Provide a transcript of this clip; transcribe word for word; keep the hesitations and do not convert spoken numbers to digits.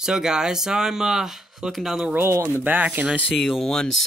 So guys, I'm uh, looking down the roll on the back and I see one.